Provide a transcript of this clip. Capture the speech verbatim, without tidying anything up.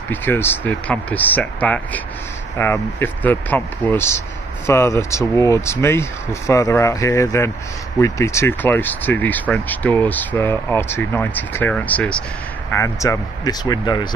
Because the pump is set back. Um, if the pump was further towards me or further out here, then we'd be too close to these French doors for R two ninety clearances, and um, this window is